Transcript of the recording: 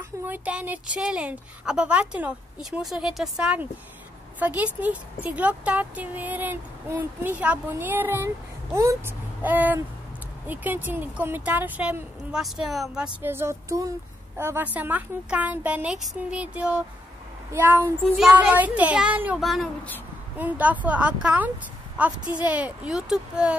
Machen heute eine Challenge. Aber warte noch, ich muss euch etwas sagen. Vergesst nicht, die Glocke zu aktivieren und mich abonnieren. Und ihr könnt in den Kommentaren schreiben, was wir so tun, was er machen kann beim nächsten Video. Ja, und wir Leute. Dejan Jovanovic. Und auf Account, auf diese YouTube.